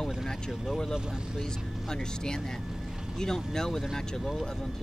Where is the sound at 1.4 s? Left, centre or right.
Centre.